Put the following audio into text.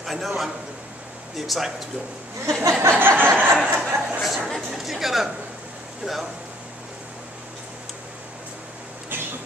I know the excitement's building. You gotta, you know.